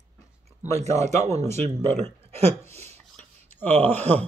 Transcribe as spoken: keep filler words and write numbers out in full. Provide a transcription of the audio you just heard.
My God, that one was even better. uh,